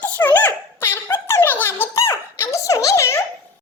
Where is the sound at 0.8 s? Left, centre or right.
Left.